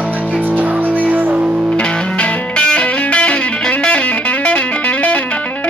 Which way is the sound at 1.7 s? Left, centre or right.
Centre.